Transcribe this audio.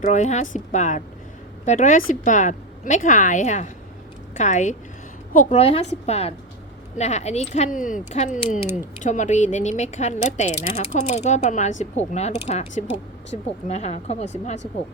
850 บาท 850 บาทไม่ขายค่ะ ขาย 650 บาท นะคะ อันนี้ขั้น ทัวมารีนอันนี้ไม่ขั้นแล้วแต่นะคะ ข้อมือก็ประมาณ 16 นะลูกค้า16 16 นะคะ ข้อมือ 15 16